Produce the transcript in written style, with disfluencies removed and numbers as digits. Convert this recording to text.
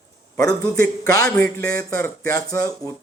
परंतु ते का भेटले, तर त्याचं